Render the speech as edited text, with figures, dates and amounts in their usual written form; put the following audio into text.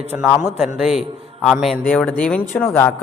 చున్నాము తండ్రి, ఆమేన్. దేవుడు దీవించును గాక.